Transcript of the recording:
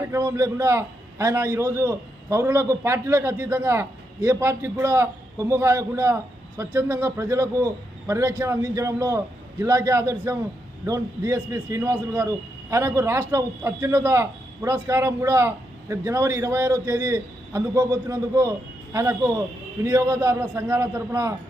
కార్యక్రమం లేకుండా ఆయన ఈరోజు పౌరులకు పార్టీలకు అతీతంగా ఏ పార్టీకి కూడా కొమ్ము కాయకుండా స్వచ్ఛందంగా ప్రజలకు పరిరక్షణ అందించడంలో జిల్లాకే ఆదర్శం డోన్ డిఎస్పి శ్రీనివాసులు గారు. ఆయనకు రాష్ట్ర అత్యున్నత పురస్కారం కూడా రేపు జనవరి 26వ తేదీ అందుకోబోతున్నందుకు ఆయనకు వినియోగదారుల సంఘాల తరఫున.